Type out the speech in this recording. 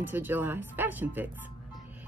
To July's Fashion Fix.